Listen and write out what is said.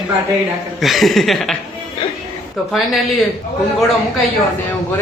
તો ફાઇનલી ભૂંગોળો મુકાઈ ગયો અને હું ઘરે.